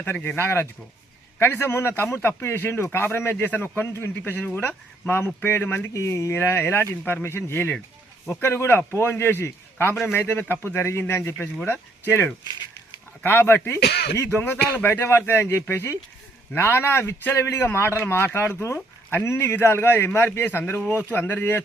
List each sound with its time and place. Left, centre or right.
0.0 s speech: left
5.9 s speech: left
17.3 s speech: left